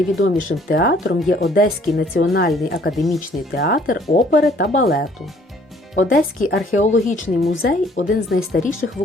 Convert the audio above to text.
Найвідомішим театром є Одеський національний академічний театр опери та балету. Одеський археологічний музей – один з найстаріших в